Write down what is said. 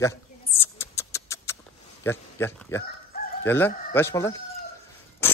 Gel. Gel gel gel. Gel lan. Kaçma lan.